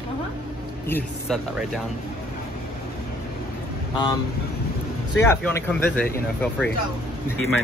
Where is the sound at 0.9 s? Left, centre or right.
Centre.